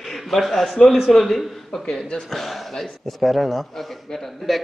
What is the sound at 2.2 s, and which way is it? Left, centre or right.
A man's voice, centre.